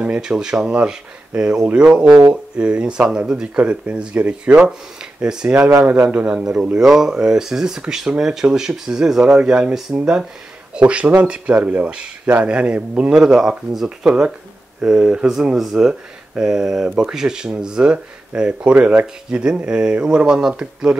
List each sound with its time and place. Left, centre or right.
0.2 s speech: centre
13.1 s speech: centre